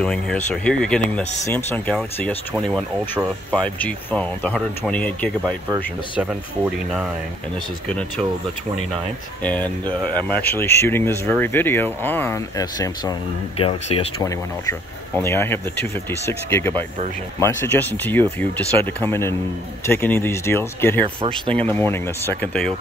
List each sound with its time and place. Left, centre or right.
0.0 s speech: centre
6.1 s speech: centre
9.4 s speech: centre; by 14.0 s left
14.2 s speech: centre
21.2 s speech: right
21.5 s speech: centre